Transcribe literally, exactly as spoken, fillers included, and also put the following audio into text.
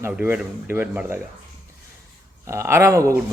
ನಾವು divide divide ಮಾಡಿದಾಗ ಆರಾಮಾಗಿ ಹೋಗ್ಬಿಟ್ಟು.